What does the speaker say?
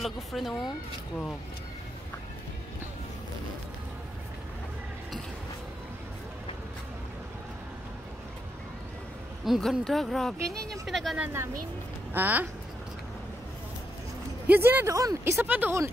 Talaga, friend, oh. Grabe. Ang ganda, grabe. Ganyan yung pinag-anan namin. Ah? Yan na doon. Isa pa doon.